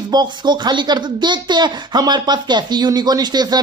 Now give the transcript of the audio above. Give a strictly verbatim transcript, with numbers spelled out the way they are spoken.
Box को खाली करते देखते हैं हमारे पास कैसी यूनिकॉर्न स्टेशनरी।